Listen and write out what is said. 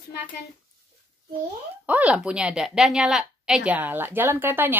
Makan. Oh, lampunya ada. Dah nyala. Jalan keretanya.